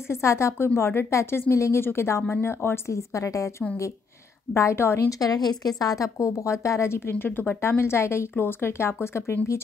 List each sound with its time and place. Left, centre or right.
0.1 s a woman's voice: left
5.2 s a woman's voice: left
7.1 s speech: left
7.6 s a woman's voice: left